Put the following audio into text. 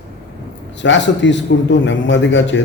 శ్వాస తీసుకుంటూ నెమ్మదిగా.